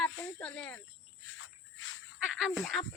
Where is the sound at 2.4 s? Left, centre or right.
Centre.